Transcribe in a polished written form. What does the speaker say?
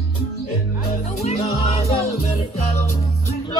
En la esquina del mercado.